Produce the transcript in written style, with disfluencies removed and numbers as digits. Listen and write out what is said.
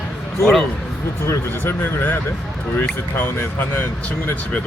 그걸 굳이 설명을 해야 돼? 도일스타운에 사는 친구네 집에.